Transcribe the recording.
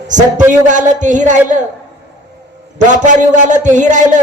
सत्ययुग आलं तेही राहिलं, द्वापार युग आलं तेही राहिलं.